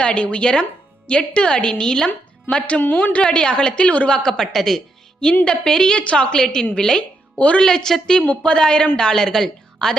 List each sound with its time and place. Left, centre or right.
0.0 s a woman's voice: left
2.0 s a woman's voice: left
7.3 s a woman's voice: left
7.6 s a woman's voice: centre